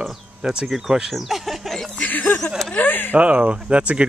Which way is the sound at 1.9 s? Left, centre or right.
Left.